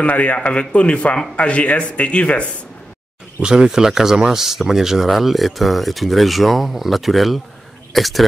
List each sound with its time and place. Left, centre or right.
0.0 s a man's voice: left
3.4 s speech: centre